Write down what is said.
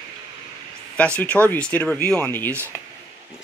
Fast Food Toy Reviews did a review on these.